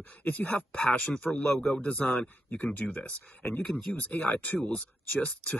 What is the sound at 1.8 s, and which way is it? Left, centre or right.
Speech, centre.